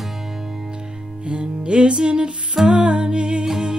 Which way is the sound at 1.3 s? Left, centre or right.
Right.